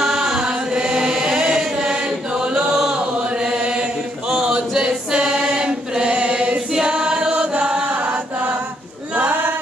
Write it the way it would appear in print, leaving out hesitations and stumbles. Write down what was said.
Madre del dolore, oggi e sempre sia lodata la.